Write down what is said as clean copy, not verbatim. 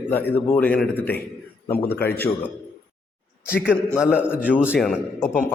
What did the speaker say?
ഇതുപോലെ ഇങ്ങനെ എടുത്തിട്ടേ നമുക്കൊന്ന് കഴിച്ചു നോക്കാം. ചിക്കൻ നല്ല ജ്യൂസിയാണ്, ഒപ്പം.